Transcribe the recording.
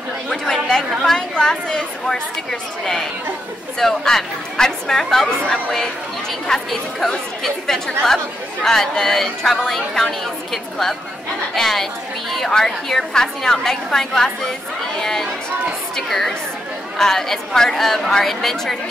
We're doing magnifying glasses or stickers today. So I'm Samara Phelps. I'm with Eugene Cascades and Coast Kids Adventure Club, the Traveling Counties Kids Club. And we are here passing out magnifying glasses and stickers as part of our adventure.